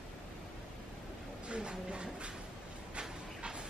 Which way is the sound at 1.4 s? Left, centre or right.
Right.